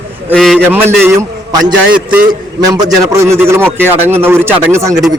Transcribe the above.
MLAയും panchayat member ജനപ്രതിനിധികളും ഒക്കെ അടങ്ങുന്ന ഒരു ചടങ്ങ് സംഘടിപ്പിക്കും.